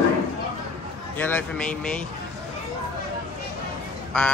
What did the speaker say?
Yellow for me.